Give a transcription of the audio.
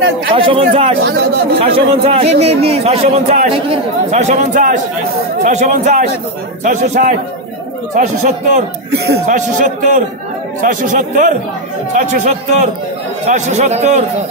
650, 650, 650, 650, 650, 660, 670, 670, 670, 670, 670।